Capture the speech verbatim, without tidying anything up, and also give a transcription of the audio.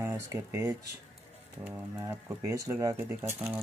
इसके पेच, तो मैं आपको पेच लगा के दिखाता हूँ।